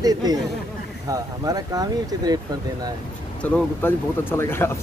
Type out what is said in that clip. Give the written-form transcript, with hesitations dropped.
देते हैं। हाँ, हमारा काम ही उचित रेट पर देना है। चलो गुप्ता जी, बहुत अच्छा लगा।